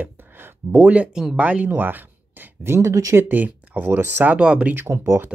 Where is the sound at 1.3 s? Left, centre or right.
Right.